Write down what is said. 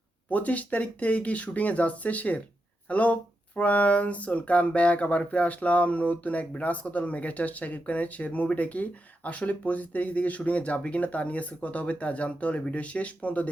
25 তারিখ থেকে কি শুটিংয়ে যাচ্ছে শের? Hello friends, welcome back. আবার ফিরে আসলাম নতুন এক বিনাশ কথা। মেগাস্টার শাকিব খানের শের মুভিটা কি আসলে 25 তারিখ থেকে শুটিংয়ে যাবে কিনা তা নিয়ে আজকে কথা হবে। তা জানতে হলে ভিডিও শেষ পর্যন্ত।